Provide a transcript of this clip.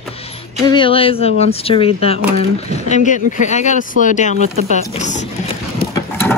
Maybe Eliza wants to read that one. I'm getting crazy. I gotta slow down with the books.